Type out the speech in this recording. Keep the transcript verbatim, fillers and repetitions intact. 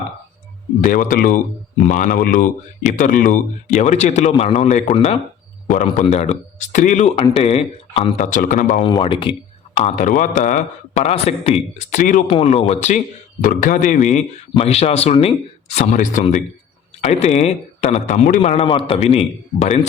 దేవతలు, మానవులు, ఇతరులు ఎవరి చేతిలో మరణం లేకుండా వరం పొందాడు. స్త్రీలు అంటే అంత చులకన భావం వాడికి. ఆ తరువాత పరాశక్తి స్త్రీ రూపంలో వచ్చి దుర్గాదేవి మహిషాసురుణ్ణి సంహరిస్తుంది. అయితే తన తమ్ముడి మరణ వార్త విని భరించ.